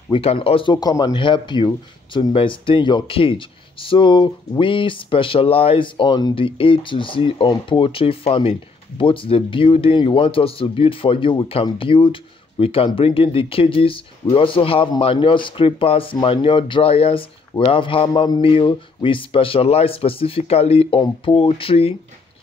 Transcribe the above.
We can also come and help you to maintain your cage. So we specialize on the A to Z on poultry farming. Both the building you want us to build for you, we can build. We can bring in the cages. We also have manure scrapers, manure dryers. We have hammer mill. We specialize specifically on poultry.